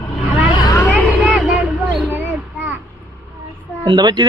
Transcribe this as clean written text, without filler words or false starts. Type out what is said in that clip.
എന്താ പറ്റിയത്?